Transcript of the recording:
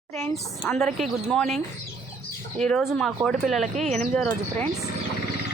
Friends, అందరికీ good morning. ఈరోజు మా కోడి పిల్లలకి 8వ రోజు ఫ్రెండ్స్.